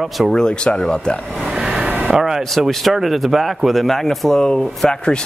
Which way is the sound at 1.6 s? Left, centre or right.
Centre.